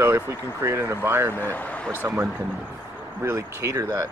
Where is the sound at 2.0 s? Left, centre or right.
Right.